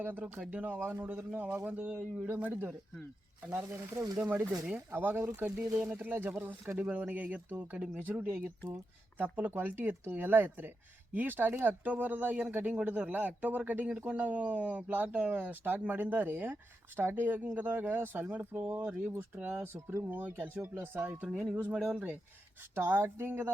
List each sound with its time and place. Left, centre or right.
0.0 s speech: right
21.0 s speech: centre
22.7 s speech: right